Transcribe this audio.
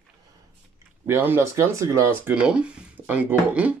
Wir haben das ganze Glas genommen an Gurken.